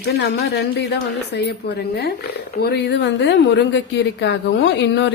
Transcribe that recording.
இப்போ நம்ம ரெண்டு இதை வந்து செய்ய போறோங்க. ஒரு இது வந்து முருங்கைக்கீரைக்காகவும் இன்னொரு